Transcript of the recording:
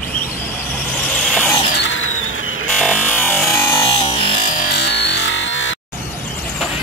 (no speech)